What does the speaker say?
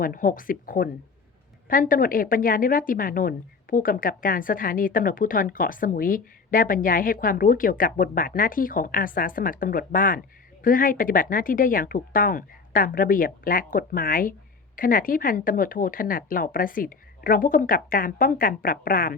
วน 60 คน พันตำรวจเอกปัญญานิรัติมานนท์ผู้กำกับการสถานีตำรวจภูธรเกาะสมุย ได้บรรยายให้ความรู้เกี่ยวกับบทบาทหน้าที่ของอาสาสมัครตำรวจบ้าน เพื่อให้ปฏิบัติหน้าที่ได้อย่างถูกต้องตามระเบียบและกฎหมาย ขณะที่พันตำรวจโทถนัดเหล่าประสิทธิ์ รองผู้กำกับการป้องกันปราบปราม